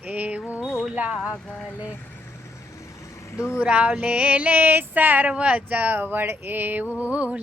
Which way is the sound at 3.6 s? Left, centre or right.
Right.